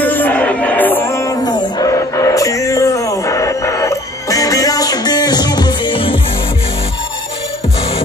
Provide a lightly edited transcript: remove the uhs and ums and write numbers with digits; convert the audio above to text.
I'm no hero. Maybe I should be a supervillain.